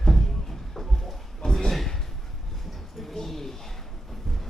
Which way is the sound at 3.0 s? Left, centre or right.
Centre.